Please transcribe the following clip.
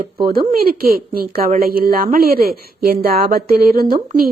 எப்போதும் இருக்கேன். நீ கவலை இல்லாமல் இரு. எந்த ஆபத்திலிருந்தும் நீ